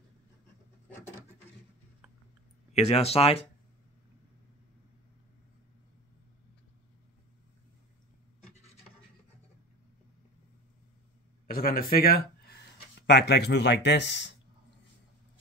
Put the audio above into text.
Here's the other side. Let's look on the figure. Back legs move like this.